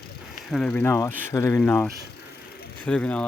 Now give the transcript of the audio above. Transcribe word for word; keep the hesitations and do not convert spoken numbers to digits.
Şöyle bina var, şöyle bina var. Şöyle binalar.